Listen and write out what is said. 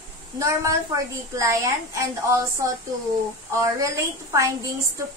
Normal for the client and also to relate findings to